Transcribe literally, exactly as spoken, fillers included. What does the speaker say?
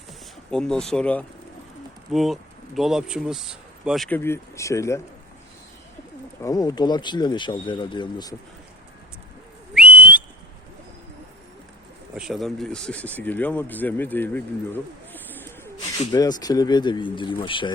Ondan sonra bu dolapçımız başka bir şeyle. Ama o dolapçıyla eş aldı herhalde yanılmıyorsam. Aşağıdan bir ıslık sesi geliyor ama bize mi değil mi bilmiyorum. Şu beyaz kelebeği de bir indireyim aşağıya.